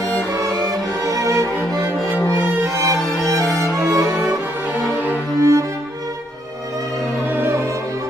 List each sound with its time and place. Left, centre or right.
0.3 s music: right
3.7 s music: right
5.4 s music: right